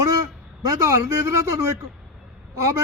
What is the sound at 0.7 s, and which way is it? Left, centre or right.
Speech, right.